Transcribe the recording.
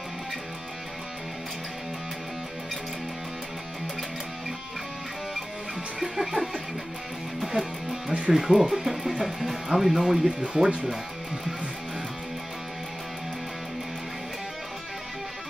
That's pretty cool. I don't even know where you get the chords for that.